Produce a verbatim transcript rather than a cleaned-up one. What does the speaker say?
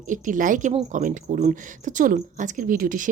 একটি লাইক এবং কমেন্ট করুন। তো চলুন আজকের ভিডিওটি।